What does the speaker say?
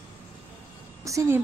Chini.